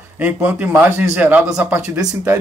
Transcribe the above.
enquanto imagens geradas a partir desse interior.